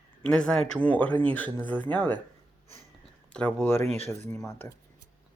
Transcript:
Не знаю, чому раніше не зазняли. Треба було раніше знімати.